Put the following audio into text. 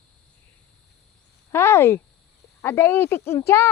Hay! Adda itik idiay!